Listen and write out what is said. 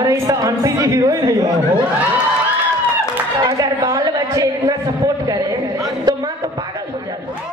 अरे तो आंटी जी हीरोइन है हो। अगर बाल बच्चे इतना सपोर्ट करें तो माँ तो पागल हो जाती।